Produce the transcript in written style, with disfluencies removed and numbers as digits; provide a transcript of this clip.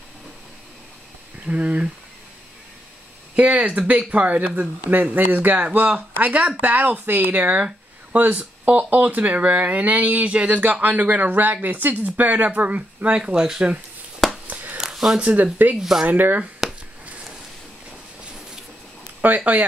Here it is, the big part of the I just got. Well, I got Battle Fader, was Ultimate Rare, and then usually I just got Underground Arachnid, since it's better up for my collection. Onto the big binder. Oh yeah.